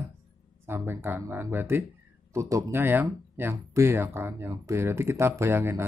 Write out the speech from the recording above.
Samping kanan berarti tutupnya yang B ya kan, yang B. Berarti kita bayangin.